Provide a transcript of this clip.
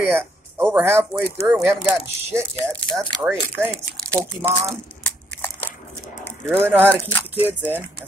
Over halfway through, we haven't gotten shit yet. That's great. Thanks, Pokemon. You really know how to keep the kids in.